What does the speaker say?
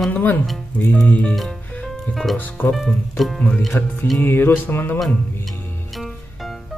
Teman-teman. Wih, mikroskop untuk melihat virus, teman-teman. Wih.